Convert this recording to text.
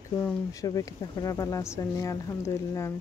আলাইকুম, সবে কিতা কররা, ভালা আছইন নি? আলহামদুলিল্লাহ, আমি